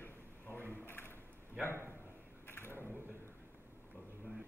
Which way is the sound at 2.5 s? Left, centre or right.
Left.